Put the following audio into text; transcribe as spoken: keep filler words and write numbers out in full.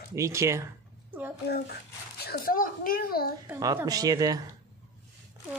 iki. Yok. Yok. Şansa bak, bir var. altmış yedi.